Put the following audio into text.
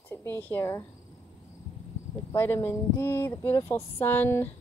To be here with vitamin D, the beautiful sun.